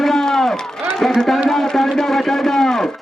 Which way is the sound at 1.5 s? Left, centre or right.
Centre.